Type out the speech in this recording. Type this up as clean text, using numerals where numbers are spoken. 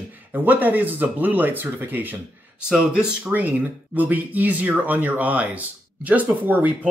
And what that is is a blue light certification. So this screen will be easier on your eyes. Just before we pull